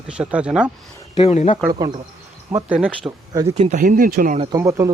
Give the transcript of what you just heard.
ಜನ ಠೇವಣಿನ ಕಳ್ಕೊಂಡ್ರು. ಮತ್ತು ನೆಕ್ಸ್ಟು ಅದಕ್ಕಿಂತ ಹಿಂದಿನ ಚುನಾವಣೆ 91.